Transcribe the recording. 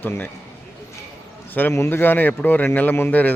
ఉన్నాయి. సరే, ముందుగానే ఎప్పుడో 2 నెలల ముందే.